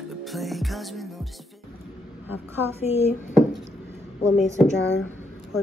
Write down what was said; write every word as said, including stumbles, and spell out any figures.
Have coffee, little mason jar.